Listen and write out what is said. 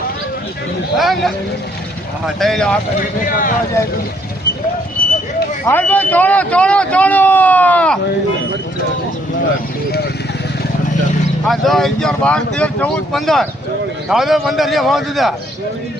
હા, લઈ લો. આપણે હાલ ભાઈ, ચોળો ચોળો ચોળો. આ 10, 11, 12, 13, 14, 15. હવે 15 છે ભાવ દીધા.